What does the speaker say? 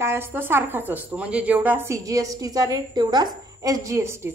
काय असतं? सारखाच असतो. म्हणजे जेवढा CGSTचा रेट तेवढाच SGST.